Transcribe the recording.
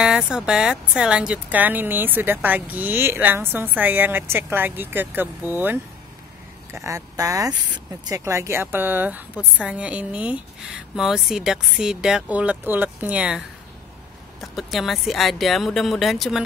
Ya sobat, saya lanjutkan, ini sudah pagi, langsung saya ngecek lagi ke kebun, ke atas, ngecek lagi apel putsanya ini, mau sidak-sidak ulet-uletnya, takutnya masih ada. Mudah-mudahan cuman